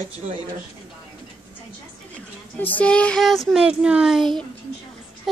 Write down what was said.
Catch you later. It's past midnight.